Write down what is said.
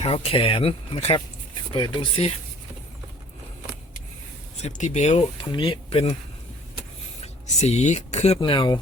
เท้าแขนนะครับ เปิดดูซิ safety belt ตรงนี้เป็น สีเคลือบเงา